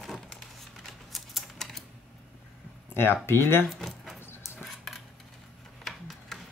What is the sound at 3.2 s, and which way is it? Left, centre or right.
Speech, left.